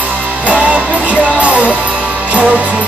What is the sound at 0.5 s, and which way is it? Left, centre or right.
Music, right.